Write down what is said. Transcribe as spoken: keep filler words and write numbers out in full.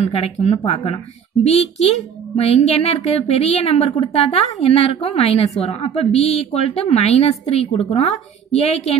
கிடைக்கும்னு பார்க்கணும். பிக்கு இங்கே என்ன இருக்குது? பெரிய நம்பர் கொடுத்தா தான் என்ன இருக்கும்? மைனஸ் வரும். அப்போ b equal to minus three கொடுக்குறோம். ஏக்கு.